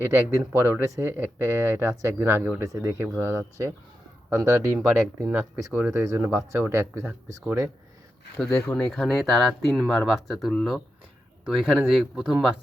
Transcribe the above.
এটা একদিন পরে উঠেছে একটা, এটা হচ্ছে একদিন আগে উঠেছে দেখে বোঝা যাচ্ছে। কারণ তারা ডিম পাড়ে একদিন এক পিস করে, তো এই জন্য বাচ্চা ওঠে এক পিস এক পিস করে। তো দেখুন এখানে তারা তিনবার বাচ্চা তুললো। তো এখানে যে প্রথম বাচ্চা।